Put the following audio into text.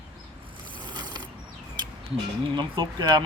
น้ำซุปแก